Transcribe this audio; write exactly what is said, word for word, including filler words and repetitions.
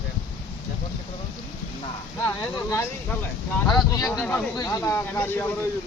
না, না, গাড়ি দুই একদিন পর হুকাই। গাড়ি আবার।